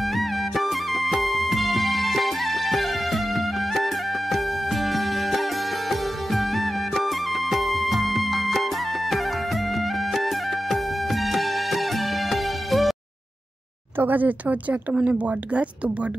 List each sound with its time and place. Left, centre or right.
0.1 s music: centre
9.8 s music: centre
13.9 s speech: right